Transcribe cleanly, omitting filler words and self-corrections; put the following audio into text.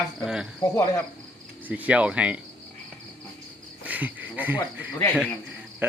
เออ พ่อขั้วเลยครับ สีเขียวออกให้ พ่อขั้วดูได้เองครับ